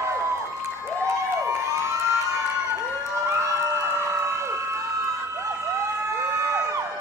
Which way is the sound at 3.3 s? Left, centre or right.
Right.